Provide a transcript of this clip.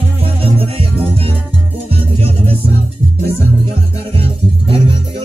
Cuando con ella jugaba, jugando yo la besaba, besando yo la cargaba, cargando yo.